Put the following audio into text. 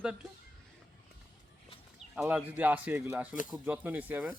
আল্লাহ যদি আসে এগুলো আসলে খুব যত্ন নিছি আমি।